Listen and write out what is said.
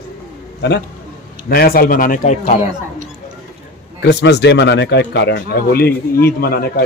है ना? नया साल मनाने का एक कारण है, क्रिसमस डे मनाने का एक कारण है, होली ईद मनाने का।